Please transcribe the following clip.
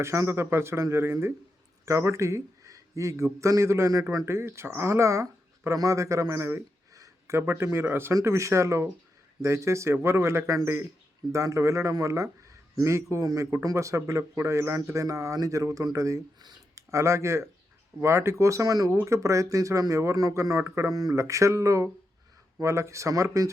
ప్రశాంతత పరచడం జరిగింది. కాబట్టి ఈ గుప్త నిధులు అనేటువంటి చాలా ప్రమాదకరమైనవి. కాబట్టి మీరు అసంటి విషయాల్లో దయచేసి ఎవ్వరు వెళ్ళకండి. దాంట్లో వెళ్ళడం వల్ల మీకు, మీ కుటుంబ సభ్యులకు కూడా ఎలాంటిదైనా హాని జరుగుతుంటుంది. అలాగే వాటి కోసమని ఊరికే ప్రయత్నించడం, ఎవరినొకరిని పట్టుకోవడం, లక్షల్లో వాళ్ళకి సమర్పించ.